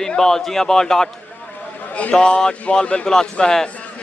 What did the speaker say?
Ball, जी हाँ, ball dot, dot ball बिल्कुल आ चुका है।